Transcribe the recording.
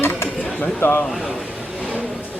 맛있다.